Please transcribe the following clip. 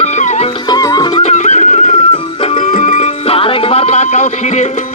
আরেকবার তাকাও ফিরে।